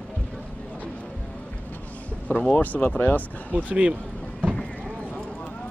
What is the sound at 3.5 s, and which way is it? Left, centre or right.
Speech, right.